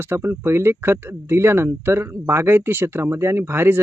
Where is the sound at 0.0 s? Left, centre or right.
Right.